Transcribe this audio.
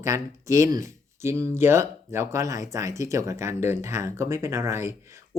การกิน กินเยอะ แล้วก็รายจ่ายที่เกี่ยวกับการเดินทางก็ไม่เป็นอะไร